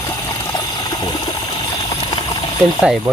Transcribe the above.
เป็นใส่บ่